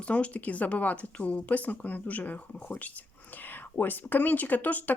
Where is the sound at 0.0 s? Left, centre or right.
Left.